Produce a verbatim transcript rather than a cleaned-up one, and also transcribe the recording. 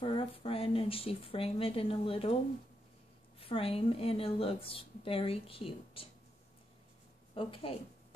For a friend, and she framed it in a little frame, and it looks very cute. Okay.